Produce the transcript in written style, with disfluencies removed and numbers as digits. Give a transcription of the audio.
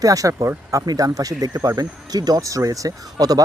আসার পর আপনি ডান পাশে দেখতে পারবেন থ্রি ডটস রয়েছে অথবা।